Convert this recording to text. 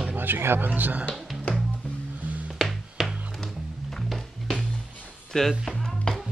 The magic happens. Dead.